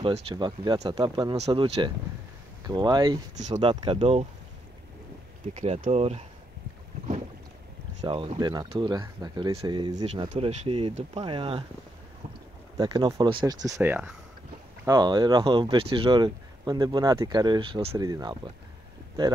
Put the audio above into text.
Fă ceva cu viața ta până nu se duce. Că o ai, ți s-o dat cadou de creator sau de natură, dacă vrei să-i zici natură, și după aia, dacă nu o folosești, ți se ia. Oh, era un peștișor, un nebunatic care și-o sărit din apă. Dar era